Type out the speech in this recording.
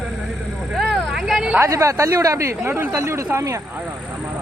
ஆஜிபா தள்ளி விடு, அப்படி நடுவில் தள்ளி விடு சாமியா.